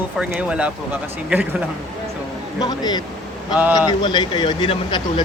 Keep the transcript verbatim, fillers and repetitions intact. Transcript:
So far ngayon wala po, kakasingle ko lang. So, yun. Bakit? Bakit Ah. naghiwalay kayo? Hindi naman katulad.